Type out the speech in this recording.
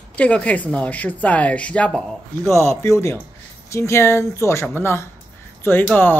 这个 case 呢是在士嘉堡一个 building，今天做什么呢？做一个。